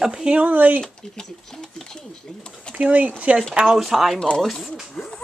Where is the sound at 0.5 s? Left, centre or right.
Right.